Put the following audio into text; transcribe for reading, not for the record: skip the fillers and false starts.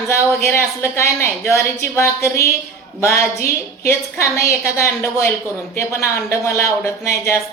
वगैरे असलं काय नाही. ज्वारीची भाकरी, भाजी हेच खाणं, एखादं अंड बॉईल करून, ते पण अंड मला आवडत नाही जास्त.